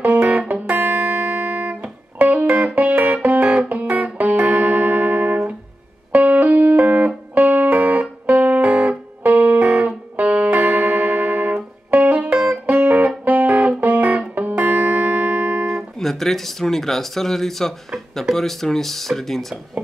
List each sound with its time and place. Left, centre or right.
0.3 s music: right
15.6 s speech: centre